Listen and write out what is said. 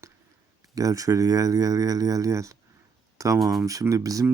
Gel şöyle, gel gel gel gel gel. Tamam, şimdi bizim